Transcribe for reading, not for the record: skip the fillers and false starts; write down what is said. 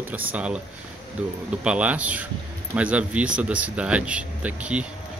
Outra sala do palácio, mas a vista da cidade daqui.